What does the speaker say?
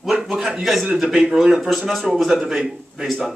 What kind? You guys did a debate earlier in first semester. What was that debate based on?